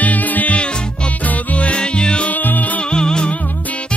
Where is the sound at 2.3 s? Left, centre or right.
Left.